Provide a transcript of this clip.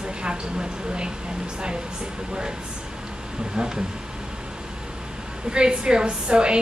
Their captain went to the lake and recited the sacred words. What happened? The Great Spirit was so angry.